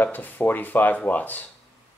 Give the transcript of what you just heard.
Up to 45 watts.